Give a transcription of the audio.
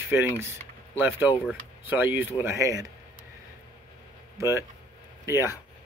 Fittings left over, so I used what I had. But yeah.